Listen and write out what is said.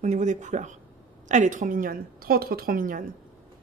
Au niveau des couleurs. Elle est trop mignonne. Trop, trop, trop mignonne.